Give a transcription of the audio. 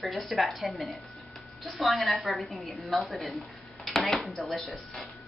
For just about 10 minutes. Just long enough for everything to get melted and nice and delicious.